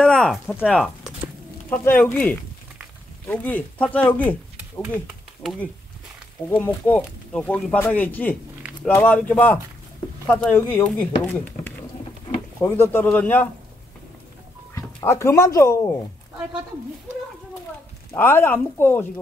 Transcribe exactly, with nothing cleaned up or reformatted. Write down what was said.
야, 타짜야. 타짜 여기. 여기, 타짜 여기. 여기, 여기. 그거 먹고, 너 거기 바닥에 있지? 일로 와봐, 비켜봐. 타짜 여기, 여기, 여기. 거기도 떨어졌냐? 아, 그만 줘. 아니, 갖다 묶으려고 주는 거야. 아니, 안 묶어, 지금.